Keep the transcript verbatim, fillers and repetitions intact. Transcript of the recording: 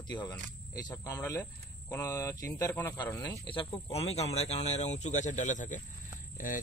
ক্ষতি হবে না। এই সাপ কামড়ালে কোনো চিন্তার কোনো কারণ নেই। এসব খুব কমই কামড়ায়, কেননা এরা উঁচু গাছের ডালে থাকে।